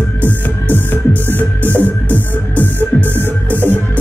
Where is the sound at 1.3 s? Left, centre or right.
Left.